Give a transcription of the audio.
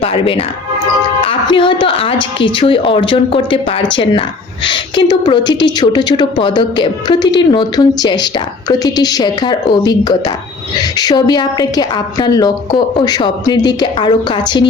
পারবে না। আপনি হয়তো আজ কিছুই অর্জন করতে পারছেন না, কিন্তু প্রতিটি ছোট ছোট পদক্ষেপ, প্রতিটি নতুন চেষ্টা, প্রতিটি শেখার অভিজ্ঞতা সবই আপনাকে আপনার লক্ষ্য ও স্বপ্নের দিকে আরও কাছে।